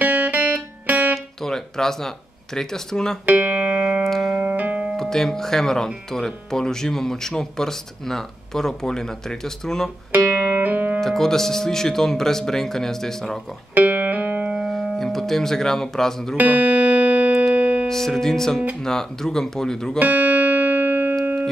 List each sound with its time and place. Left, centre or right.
0.0 s music: right
1.1 s speech: centre
3.3 s speech: right
3.7 s music: right
4.0 s music: centre
4.4 s music: right
4.9 s speech: centre
10.5 s music: right
11.0 s speech: centre
13.7 s music: right
15.0 s speech: centre
16.3 s music: right
17.8 s speech: centre
20.0 s music: right